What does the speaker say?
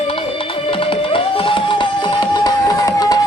(no speech)